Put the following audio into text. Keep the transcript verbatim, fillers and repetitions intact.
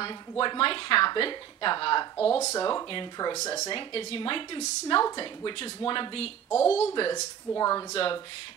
What might happen uh, also in processing is you might do smelting, which is one of the oldest forms of